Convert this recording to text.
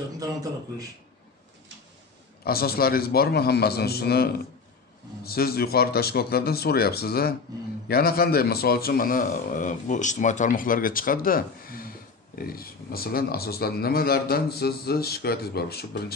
Talon-taroj qilish. Asoslaringiz bormi hammasini? Shuni siz yuqori tashkilotlardan so'rayapsiz, a? Yana qanday, misol uchun, mana bu ijtimoiy tarmoqlarga chiqadida. Masalan, asoslar nimalardan sizni shikoyatingiz bor? Shu birinchi.